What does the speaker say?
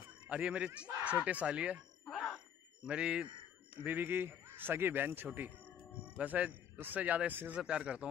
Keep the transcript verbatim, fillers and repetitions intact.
और ये मेरी छोटी साली है, मेरी बीवी की सगी बहन छोटी। वैसे उससे ज़्यादा इससे से प्यार करता हूँ।